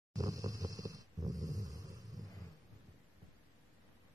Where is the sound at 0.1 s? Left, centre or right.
Centre.